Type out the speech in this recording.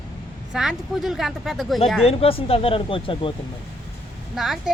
శాంతి పూజలకి అంత పెద్ద మరి గొయ్య. దేనికోసం తవ్వారు అనుకోవచ్చు ఆ గోతుని మరి? నాకు.